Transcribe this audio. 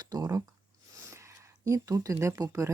Вівторок. І тут іде попередження.